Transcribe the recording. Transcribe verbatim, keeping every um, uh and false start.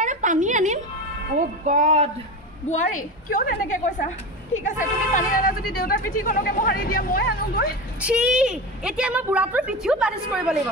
পানী আনিম? অ' গড! বোৱাৰী, কিয় তেনেকে কৈছা? ঠিক আছে, তুমি পানী আনা যদি দেউতাৰ পিঠিখনকে মোহাৰি দিয়া, মই আনোগৈ। ছি, এতিয়া মই বুঢ়াটোৰ পিঠিও পালিচ কৰিব লাগিব।